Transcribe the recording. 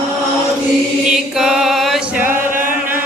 શરણ.